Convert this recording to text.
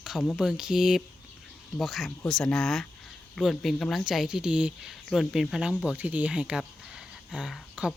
เข้ามาเบิ่งคลิป บ่ข้ามโฆษณา ล้วนเป็นกำลังใจที่ดีล้วนเป็นพลังบวกที่ดีให้กับ ครอบ